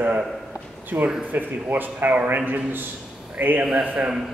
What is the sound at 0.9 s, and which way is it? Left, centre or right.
A man's voice, right.